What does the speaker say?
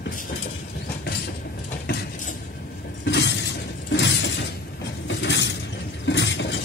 (no speech)